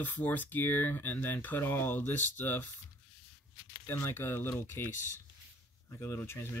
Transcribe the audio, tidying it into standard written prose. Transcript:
The fourth gear, and then put all this stuff in like a little case, like a little transmission.